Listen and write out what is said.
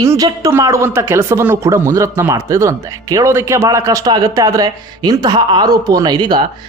Inject ಮಾಡುವಂತ ಕೆಲಸವನ್ನು ಕೂಡ ಮುನಿರತ್ನ ಮಾಡ್ತಾ ಇದ್ರಂತೆ. ಕೇಳೋದಕ್ಕೆ ಬಹಳ ಕಷ್ಟ ಆಗುತ್ತೆ, ಆದ್ರೆ ಇಂತಹ ಆರೋಪವನ್ನು ಇದೀಗ